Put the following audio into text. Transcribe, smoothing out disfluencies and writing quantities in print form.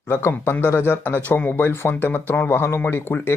રકમ 15,000 અને છ મોબાઈલ ફોન તેમજ ત્રણ વાહનો મળી કુલ એક.